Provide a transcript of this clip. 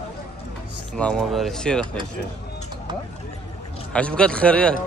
اللهم بارك. سير أخويا سير. عجبك هاد الخير ياك؟